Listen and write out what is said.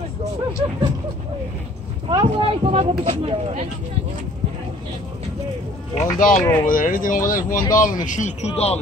$1 over there. Anything over there is $1, and the shoes $2.